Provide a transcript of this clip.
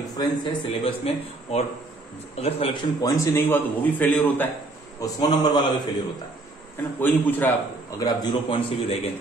Difference है syllabus में, और अगर सिलेक्शन पॉइंट से नहीं हुआ तो वो भी फेलियर होता है और 100 नंबर वाला भी फेलियर होता है, है ना। कोई नहीं पूछ रहा आपको अगर आप 0 पॉइंट से भी रह गए तो।